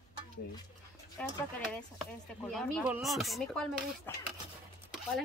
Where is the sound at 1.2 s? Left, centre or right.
Centre.